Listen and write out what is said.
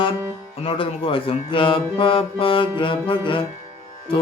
ഒന്നോടെ നമുക്ക് വായിക്കാം. ഗ പ പ ഗ പ ഗ.